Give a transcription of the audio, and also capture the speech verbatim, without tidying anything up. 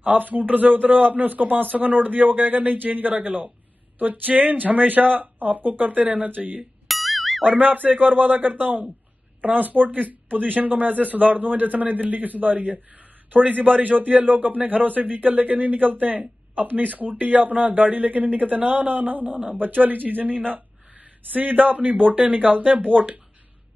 आप स्कूटर से उतरो, आपने उसको पांच सौ का नोट दिया, वो कहेगा नहीं चेंज करा के लाओ। तो चेंज हमेशा आपको करते रहना चाहिए। और मैं आपसे एक और वादा करता हूं, ट्रांसपोर्ट की पोजीशन को मैं ऐसे सुधार दूंगा जैसे मैंने दिल्ली की सुधारी है। थोड़ी सी बारिश होती है, लोग अपने घरों से व्हीकल लेके नहीं निकलते हैं, अपनी स्कूटी या अपना गाड़ी लेके नहीं निकलते, ना ना ना ना ना, बच्चों वाली चीजें नहीं ना, सीधा अपनी बोटें निकालते हैं, बोट।